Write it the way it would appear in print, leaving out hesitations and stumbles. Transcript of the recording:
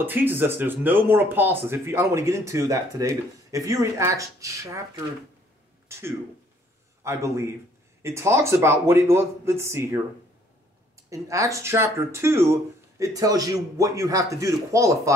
Teaches us there's no more apostles. I don't want to get into that today, but if you read Acts chapter 2, I believe, it talks about what it, let's see here. In Acts chapter 2, it tells you what you have to do to qualify.